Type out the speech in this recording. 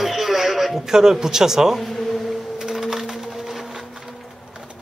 우표를 붙여서.